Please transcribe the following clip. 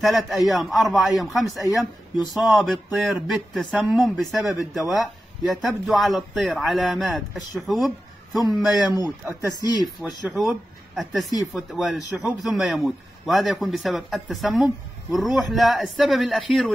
3 أيام، 4 أيام، 5 أيام، يصاب الطير بالتسمم بسبب الدواء. تبدو على الطير علامات الشحوب ثم يموت، التسييف والشحوب، التسييف والشحوب ثم يموت، وهذا يكون بسبب التسمم. ونروح للسبب الأخير.